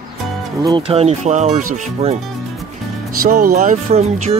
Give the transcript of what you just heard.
The little tiny flowers of spring. So, live from Jersey.